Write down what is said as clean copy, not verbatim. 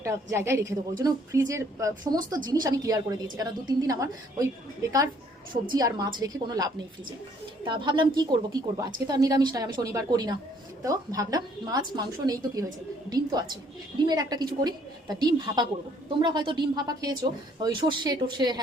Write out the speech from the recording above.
একটা জায়গায় রেখে দেবো। ওই জন্য ফ্রিজের সমস্ত জিনিস আমি ক্লিয়ার করে দিয়েছি, কারণ 2-3 দিন আমার ওই বেকার সবজি আর মাছ রেখে কোনো লাভ নেই ফ্রিজে। তা ভাবলাম কি করবো কি করবো, আজকে তো আর নিরামিষ নয়, আমি শনিবার করি না। তো ভাবলাম মাছ মাংস নেই তো কী হয়েছে, ডিম তো আছে, ডিমের একটা কিছু করি। তা ডিম ভাপা করবো। তোমরা হয়তো ডিম ভাপা খেয়েছো, ওই সর্ষে টর্ষে।